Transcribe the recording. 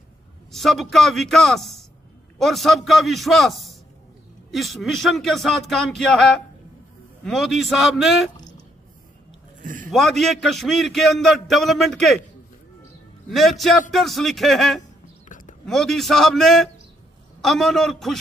सबका विकास और सबका विश्वास, इस मिशन के साथ काम किया है। मोदी साहब ने वादी कश्मीर के अंदर डेवलपमेंट के नए चैप्टर्स लिखे हैं। मोदी साहब ने अमन और खुश।